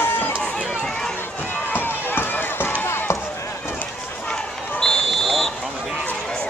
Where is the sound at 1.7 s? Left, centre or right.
Left.